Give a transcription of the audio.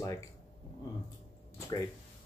Like, it's great.